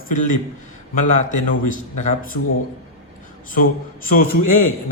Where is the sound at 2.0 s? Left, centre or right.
Left.